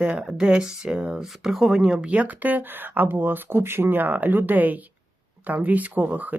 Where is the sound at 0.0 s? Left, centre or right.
Centre.